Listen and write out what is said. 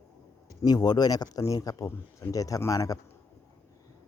มีหัวด้วยนะครับต้นนี้ครับผมสนใจทักมานะครับ